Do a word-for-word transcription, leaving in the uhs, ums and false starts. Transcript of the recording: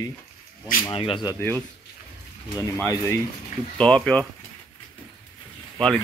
Bom demais, graças a Deus. Os animais aí, tudo top, ó. Qualidade.